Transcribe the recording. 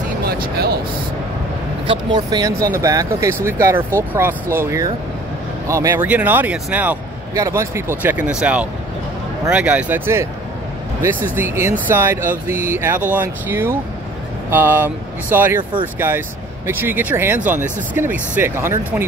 See much else. A couple more fans on the back. Okay, so we've got our full cross flow here. Oh man, we're getting an audience now. We got a bunch of people checking this out. All right, guys, that's it. This is the inside of the AvalonQ. You saw it here first, guys. Make sure you get your hands on this. This is gonna be sick. 120